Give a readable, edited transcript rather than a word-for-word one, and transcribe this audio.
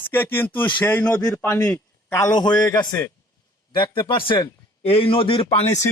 আজকে কিন্তু সেই নদীর পানি কালো হয়ে গেছে, দেখতে পাচ্ছেন। এই নদীর পানি ছিল।